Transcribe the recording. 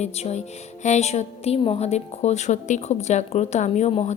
জয়। হ্যাঁ সত্যি মহাদেব সত্যি খুব জাগ্রত। আমিও।